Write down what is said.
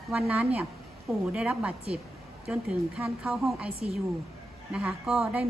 วันนั้นเนี่ยปู่ได้รับบาดเจ็บจนถึงขั้นเข้าห้อง ICU นะคะก็ได้